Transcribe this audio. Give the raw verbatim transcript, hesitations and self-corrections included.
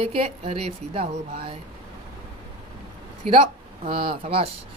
के अरे सीधा हो भाई, सीधा, हाँ शाबाश।